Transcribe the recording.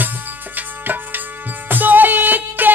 तो के।